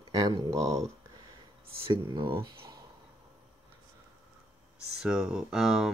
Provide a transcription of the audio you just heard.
analog signal. So,